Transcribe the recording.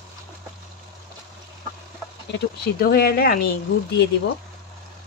একটু সিদ্ধ হয়ে এলে আমি গুড় দিয়ে দিব।